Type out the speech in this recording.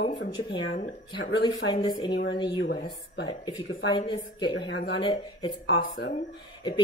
From Japan. Can't really find this anywhere in the US, but if you could find this, get your hands on it. It's awesome. It